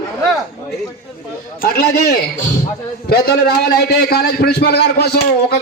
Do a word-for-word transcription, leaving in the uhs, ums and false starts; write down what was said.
అట్లాగే పెద్దలు రావాలి. ITI college principal గారి కోసం ఒక.